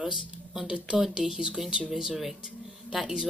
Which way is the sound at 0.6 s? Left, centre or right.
Right.